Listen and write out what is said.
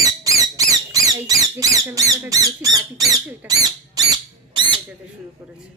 এই যে কাঁচা লঙ্কাটা দিয়েছি বাটিতে আছে, ওইটা খা। যেতে শুরু করেছে।